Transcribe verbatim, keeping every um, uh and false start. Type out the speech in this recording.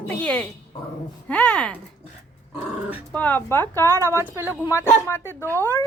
গিয়ে। হ্যাঁ বাবা, কার আওয়াজ পেলো ঘুমাতে ঘুমাতে দৌড়।